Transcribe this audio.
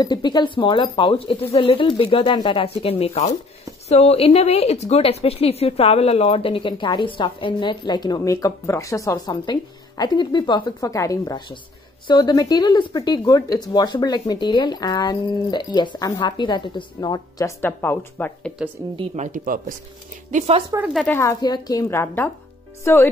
Typical smaller pouch. It is a little bigger than that, as you can make out. So in a way it's good, especially if you travel a lot, then you can carry stuff in it, like, makeup brushes or something. I think it'd be perfect for carrying brushes. So the material is pretty good. It's washable like material, and yes, I'm happy that it is not just a pouch, but it is indeed multi-purpose. The first product that I have here came wrapped up. So it